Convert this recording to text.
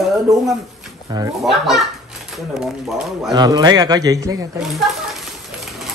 Đúng lắm. Bỏ cái này bọn bỏ quậy. Lấy ra coi gì? Lấy ra coi gì?